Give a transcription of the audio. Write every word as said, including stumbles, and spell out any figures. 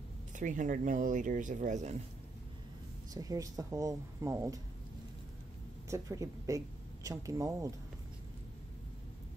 three hundred milliliters of resin. So here's the whole mold. It's a pretty big chunky mold.